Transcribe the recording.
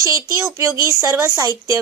शेती उपयोगी सर्व साहित्य.